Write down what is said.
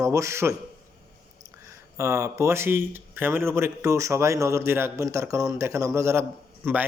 অবশ্যই প্রবাসী ফ্যামিলির উপর একটু সবাই নজর দিয়ে রাখবেন। তার কারণ দেখেন, আমরা যারা বাইরে।